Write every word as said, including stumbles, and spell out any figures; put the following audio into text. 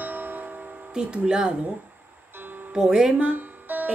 Titulado Poema.